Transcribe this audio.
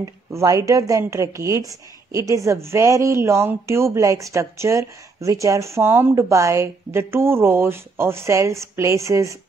Wider than tracheids. It is a very long tube-like structure which are formed by the two rows of cells places.